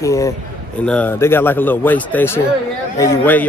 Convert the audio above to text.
In, and they got like a little weigh station, and you weigh.